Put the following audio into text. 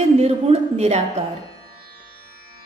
निर्गुण निराकार.